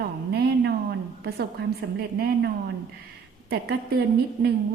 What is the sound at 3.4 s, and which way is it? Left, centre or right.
A woman's voice, right.